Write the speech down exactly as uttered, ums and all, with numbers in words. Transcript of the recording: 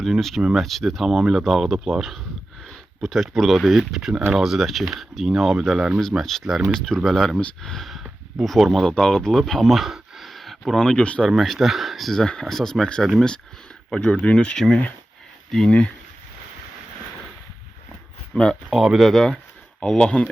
Gördüyünüz kimi məscidi tamamilə dağıdıblar. Bu tək burada deyil, bütün ərazidəki dini abidələrimiz, məscidlərimiz, türbələrimiz bu formada dağıdılıb. Amma buranı göstərməkdə sizə əsas məqsədimiz, bax gördüyünüz kimi dini abidədə Allahın.